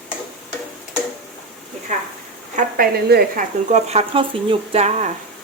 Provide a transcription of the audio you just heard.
นี่ค่ะ ผัดไปเรื่อยๆค่ะ จนกว่าผักเฮาสิยุบจ้า